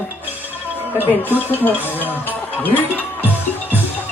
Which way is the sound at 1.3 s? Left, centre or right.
Left.